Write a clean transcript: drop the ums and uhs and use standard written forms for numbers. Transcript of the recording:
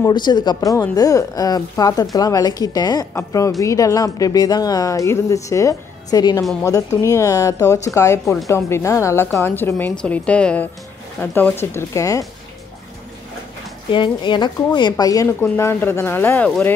முடிச்சதுக்கப்புறம் வந்து பாத்திரத்தெலாம் விளக்கிட்டேன். அப்புறம் வீடெல்லாம் அப்படி அப்படியே தான் இருந்துச்சு. சரி, நம்ம மொதல் துணியை துவைச்சி காய போட்டுட்டோம் அப்படின்னா நல்லா காஞ்சிருமேன்னு சொல்லிட்டு துவைச்சிட்ருக்கேன். எனக்கும் என் பையனுக்கும் தான்றதுனால ஒரே.